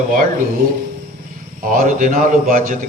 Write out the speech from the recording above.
వాళ్ళు 6 దినాలు బాధ్యత.